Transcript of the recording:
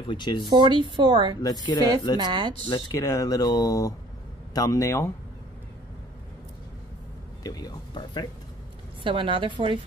Which is 44. Let's get fifth match. Let's get a little thumbnail. There we go. Perfect. So another 44.